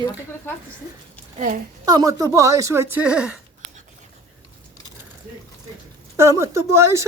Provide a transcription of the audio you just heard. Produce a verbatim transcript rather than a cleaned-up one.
হাতে করে খাচ্ছিস না? হ্যাঁ। আমার তো বয়স হয়েছে, আমার তো বয়স।